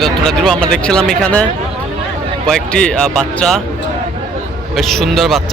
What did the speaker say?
তথ্যটা দিব। আমরা দেখছিলাম এখানে কয়েকটি বাচ্চা, বেশ সুন্দর বাচ্চা।